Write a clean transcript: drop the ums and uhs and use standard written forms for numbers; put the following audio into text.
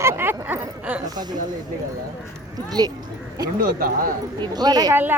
చపాతీ కావాలా, ఇడ్లీ కావాలా? ఇడ్లీ. రెండు వద్దా? ఇడ్లీ. వడగాళ్ళ.